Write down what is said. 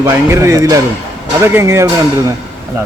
ഭയങ്കര രീതിയിലായിരുന്നു. അതൊക്കെ എങ്ങനെയായിരുന്നു കണ്ടിരുന്നത്? അല്ല.